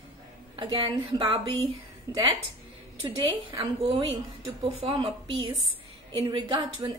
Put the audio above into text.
Again, Barbie, that today I'm going to perform a piece in regard to an